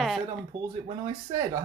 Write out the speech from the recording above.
I said unpause it when I said.